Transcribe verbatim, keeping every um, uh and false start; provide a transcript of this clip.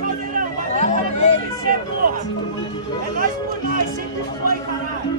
Caldeirão, bagulho vai acontecer, porra. É nós por nós, sempre foi, caralho.